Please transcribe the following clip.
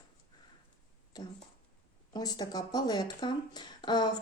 Так, ось така палетка. В